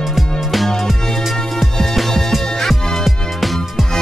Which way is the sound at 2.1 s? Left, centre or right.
Centre.